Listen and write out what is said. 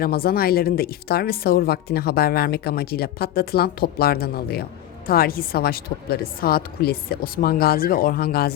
Ramazan aylarında iftar ve sahur vaktini haber vermek amacıyla patlatılan toplardan alıyor. Tarihi savaş topları, Saat Kulesi, Osman Gazi ve Orhan Gazi.